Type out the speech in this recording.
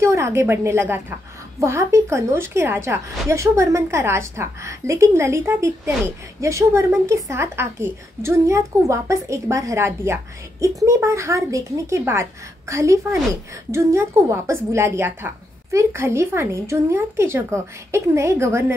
की ओर आगे बढ़ने लगा था। वहाँ भी कन्नौज के राजा यशोवर्मन का राज था, लेकिन ललितादित्य ने यशोवर्मन के साथ आके जुनियाद को वापस एक बार हरा दिया। इतनी बार हार देखने के बाद खलीफा ने जुनियाद को वापस बुला लिया था। फिर खलीफा ने जुनियाद की जगह एक नए गवर्नर